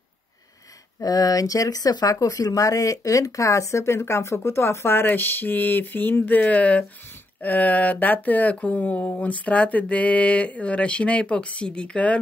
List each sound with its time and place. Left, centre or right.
1.0 s speech: left; by 12.2 s centre